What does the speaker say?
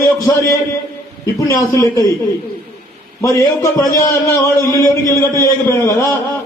ఒకసారి ఇప్పుడు నీ ఆస్తులు లెక్కది. మరి ఏ ఒక్క ప్రజ అన్న వాడు ఇల్లు లేనికి ఇల్లు కట్ట చేయకపోయినావు కదా.